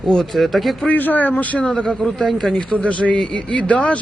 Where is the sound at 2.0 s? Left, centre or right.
Centre.